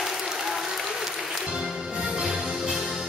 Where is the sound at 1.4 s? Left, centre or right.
Centre.